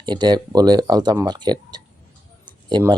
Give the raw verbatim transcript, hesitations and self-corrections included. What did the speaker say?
এটা বলে আলতাফ মার্কেট। এই।